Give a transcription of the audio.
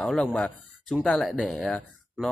Áo lồng mà chúng ta lại để nó.